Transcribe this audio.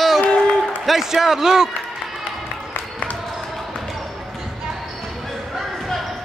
Nice job, Luke.